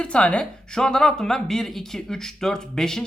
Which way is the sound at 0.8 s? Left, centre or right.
Centre.